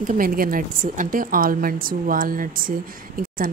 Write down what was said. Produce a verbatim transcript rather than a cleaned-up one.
ఇంకా మెయిన్గా నట్స్ అంటే ఆల్మండ్స్, వాల్నట్స్, ఇంకా.